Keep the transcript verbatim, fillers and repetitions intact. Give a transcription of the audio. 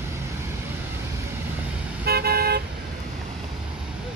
(no speech)